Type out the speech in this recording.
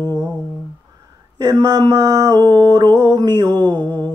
E mama oromi o.